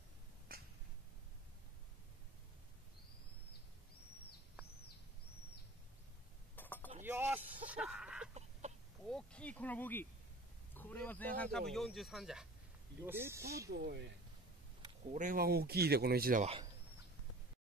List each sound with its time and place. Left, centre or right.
0.5 s finger snapping: right
6.5 s a sound: centre
7.0 s a sound: centre
9.1 s speech: centre
13.7 s speech: right
15.1 s speech: right